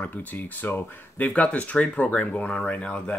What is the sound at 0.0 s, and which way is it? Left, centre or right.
Speech, left.